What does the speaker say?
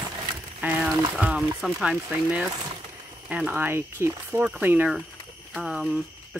And sometimes they miss, and I keep floor cleaner.